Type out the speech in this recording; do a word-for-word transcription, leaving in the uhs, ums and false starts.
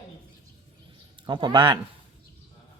ของพ่อบ้าน